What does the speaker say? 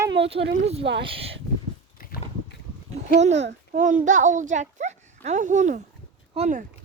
Motorumuz var. Honu. Honda olacaktı ama Honu. Honu.